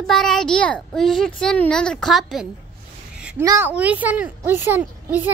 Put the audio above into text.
Bad idea. We should send another cop in. No, we send.